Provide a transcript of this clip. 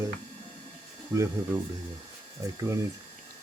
ফুলে ফেঁপে উঠেছে। আর একটুখানি।